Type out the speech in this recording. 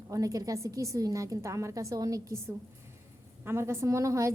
অনেকের কাছে কিছুই না, কিন্তু আমার কাছে অনেক কিছু। আমার কাছে মনে হয়।